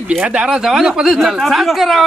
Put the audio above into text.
બે દાડા જવા દે પછી જલસા જ કરાવવાના.